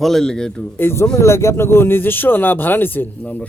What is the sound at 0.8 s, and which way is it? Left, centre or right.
A man's voice, left.